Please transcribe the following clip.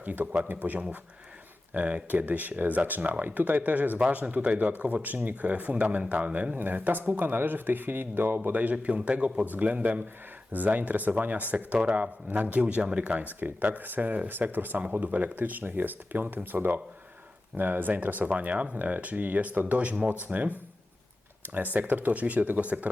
Dokładnie poziomów kiedyś zaczynała. I tutaj też jest ważny tutaj dodatkowo czynnik fundamentalny. Ta spółka należy w tej chwili do bodajże piątego pod względem zainteresowania sektora na giełdzie amerykańskiej. Tak, sektor samochodów elektrycznych jest piątym co do zainteresowania, czyli jest to dość mocny sektor. To oczywiście do tego sektora